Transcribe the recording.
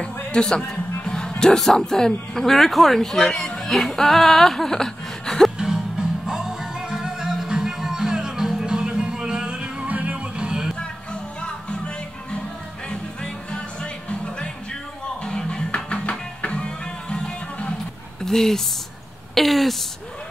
Do something. Do something. We're recording here. This is